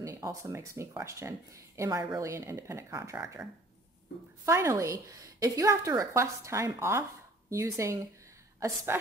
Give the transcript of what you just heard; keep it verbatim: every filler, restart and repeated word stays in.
Also makes me question, am I really an independent contractor? Finally, if you have to request time off using a special